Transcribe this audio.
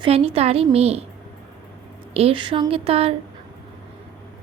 ফ্যানি তারই মেয়ে, এর সঙ্গে তার।